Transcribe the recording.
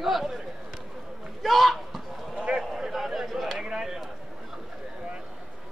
Ja! Det er greit.